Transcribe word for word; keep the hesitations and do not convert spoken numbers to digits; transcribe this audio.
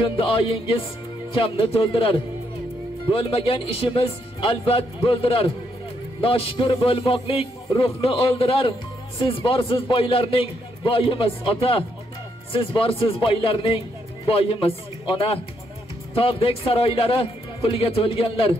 Duoyingiz kamni to'ldirar. Bo'lmagan ishimiz albat bo'ldirar. Noshukur bo'lmoqlik ruhni o'ldirar. Siz borsiz boylarning boyimiz ota. Siz borsiz boylarning boyimiz ona. Tog'dek saroylari pulga to'lganlar.